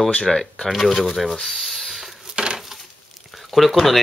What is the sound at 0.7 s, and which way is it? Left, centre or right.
Speech, centre.